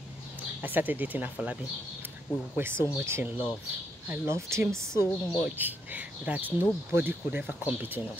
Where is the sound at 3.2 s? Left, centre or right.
Right.